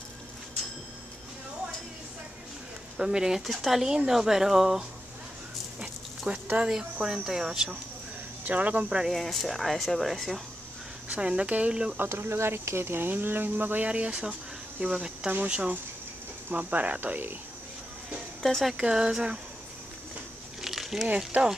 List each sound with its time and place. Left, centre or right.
3.0 s speech: centre
5.8 s dog: right
6.7 s speech: centre
8.5 s speech: right
9.1 s speech: centre
11.1 s speech: right
12.0 s speech: right
13.8 s speech: right
18.4 s speech: centre
18.8 s speech: centre
20.6 s a sound: centre
21.3 s speech: right